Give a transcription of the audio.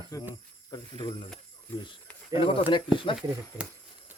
এটা করে নেবে 20। এখানে কত আছে? 31 না? 31, 31।